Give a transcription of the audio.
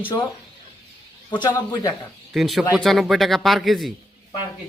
395 টাকা। 395 টাকা পার কেজি। পার কেজি।